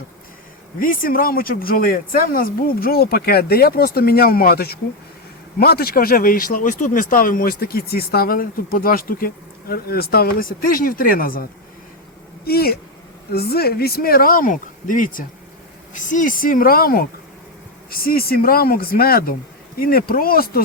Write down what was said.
8 рамочок бджоли. Це в нас був бджолопакет, де я просто міняв маточку. Маточка вже вийшла. Ось тут ми ставимо ось такі ці ставили, тут по два штуки ставилися тижнів 3 назад. І з 8 рамок, дивіться, всі 7 рамок, всі 7 рамок з медом. І не просто.